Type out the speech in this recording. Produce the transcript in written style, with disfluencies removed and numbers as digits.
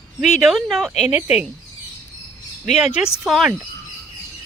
We don't know anything. We are just fond.